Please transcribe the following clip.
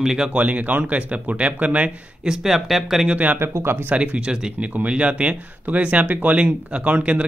मिलेगा calling account का, इस पर आपको टैप करना है। इस पर आप टैप करेंगे तो यहाँ पे आपको काफ़ी सारे फीचर्स देखने को मिल जाते हैं। तो गाइस यहाँ पे कॉलिंग अकाउंट के अंदर।